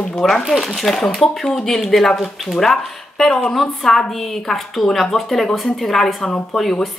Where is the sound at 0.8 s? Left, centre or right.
Centre.